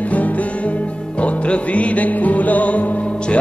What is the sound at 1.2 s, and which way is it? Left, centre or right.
Music, left.